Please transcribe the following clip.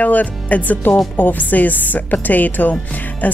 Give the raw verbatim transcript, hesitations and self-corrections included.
At the top of this potato.